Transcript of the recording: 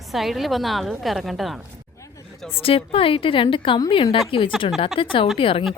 സൈഡിൽ വന്ന ആളുകൾക്ക് ഇറങ്ങേണ്ടതാണ്. സ്റ്റെപ്പായിട്ട് രണ്ട് കമ്പി ഉണ്ടാക്കി വെച്ചിട്ടുണ്ട്. അത്ത ചവിട്ടി ഇറങ്ങി.